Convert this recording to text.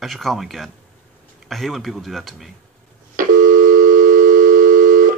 I should call him again. I hate when people do that to me.